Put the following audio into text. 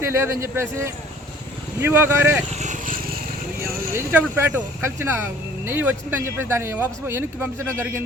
లేదని చెప్పేసి ఈవో గారే వెజిటబుల్ ఫ్యాట్ కలిసిన నెయ్యి వచ్చిందని చెప్పేసి దాన్ని వాపసు వెనక్కి పంపించడం జరిగింది.